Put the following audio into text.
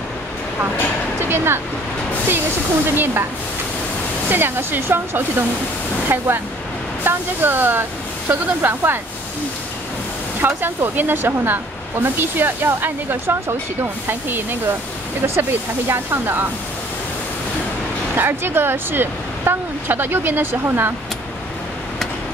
好，这边呢，这一个是控制面板，这两个是双手启动开关。当这个手动的转换调向左边的时候呢，我们必须要按这个双手启动才可以，这个设备才会压烫的啊。而这个是当调到右边的时候呢，